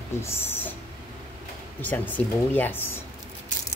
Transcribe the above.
Isang sibuyas.